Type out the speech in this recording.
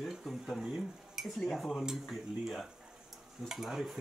Und daneben ist leer. Einfach eine Lücke, leer. Das leere.